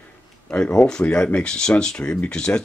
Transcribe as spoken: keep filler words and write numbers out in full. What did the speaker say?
I, hopefully that makes sense to you, because that.